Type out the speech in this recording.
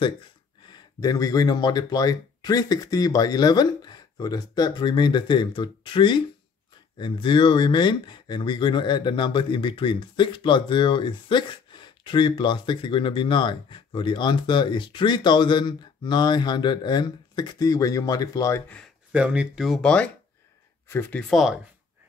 6. Then we're going to multiply 360 by 11. So the steps remain the same. So 3 and 0 remain, and we're going to add the numbers in between. 6 plus 0 is 6, 3 plus 6 is going to be 9. So the answer is 3,960 when you multiply 72 by 55.